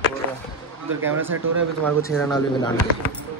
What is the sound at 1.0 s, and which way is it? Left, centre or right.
Speech, centre.